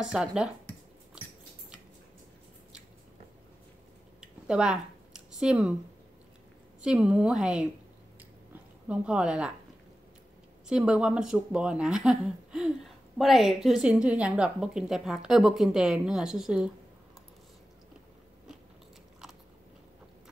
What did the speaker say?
สัตว์เด้อ แต่ว่าซิมหมูให้หลวงพ่อแล้วล่ะ ซิมเบิ่งว่ามันสุกบ่นะ บ่ได้ถือศีลถือหยังดอก บ่กินแต่ผัก เออ บ่กินแต่เนื้อซื่อๆ